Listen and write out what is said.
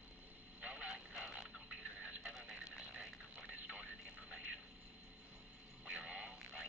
No 9000 computer has ever made a mistake or distorted information. We are all by